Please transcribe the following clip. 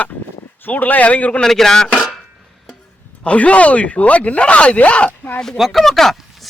சூடுலாம் இறங்கி இருக்கும்னு நினைக்கிறேன். ஐயோ ஐயோ, என்னடா இது? மொக்க மொக்கா.